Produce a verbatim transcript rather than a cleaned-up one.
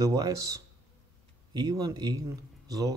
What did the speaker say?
Device even in those.